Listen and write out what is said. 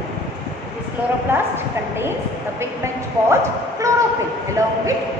This chloroplast contains the pigment called chlorophyll along with